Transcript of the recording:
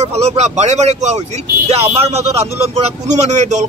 ফালৰ পৰা বাৰে বাৰে কোৱা হৈছিল যে আমাৰ মাজত আন্দোলন কৰা কোনো মানুহে দল।